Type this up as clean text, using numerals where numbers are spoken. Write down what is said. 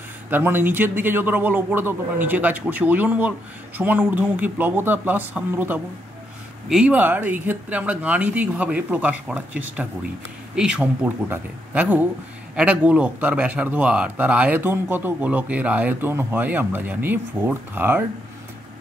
তার মানে নিচের দিকে যতটা বল ওপরে ততটা নিচে কাজ করছে ওজন বল, সমান ঊর্ধ্বমুখী প্লবতা প্লাস সান্দ্রতা বল। এইবার এই ক্ষেত্রে আমরা গাণিতিকভাবে প্রকাশ করার চেষ্টা করি এই সম্পর্কটাকে। দেখো, একটা গোলক, তার ব্যাসার্ধ আর, তার আয়তন কত? গোলকের আয়তন হয় আমরা জানি 4/3।